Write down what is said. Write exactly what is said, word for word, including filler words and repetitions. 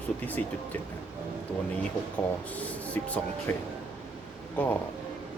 สุดที่ สี่จุดเจ็ด นะตัวนี้ หก core สิบสอง thread ก็